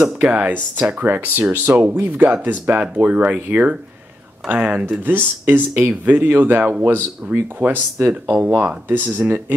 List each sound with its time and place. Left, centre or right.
0.0 s speech: centre